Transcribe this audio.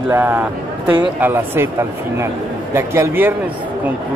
La T a la Z al final. De aquí al viernes.